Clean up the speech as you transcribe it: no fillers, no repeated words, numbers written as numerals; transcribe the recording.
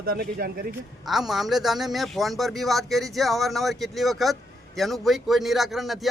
કઈ જાણકારી છે? આ મામલેદારને મેં ફોન પર બી વાત કરી છે અવારનવાર કેટલી વખત, તેનું ભાઈ કોઈ નિરાકરણ નથી.